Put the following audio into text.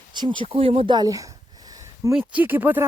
Чим чекуємо далі? Ми тільки потрапили.